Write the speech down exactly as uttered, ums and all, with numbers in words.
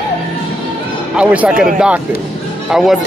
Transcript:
I wish I could have docked it. I wasn't.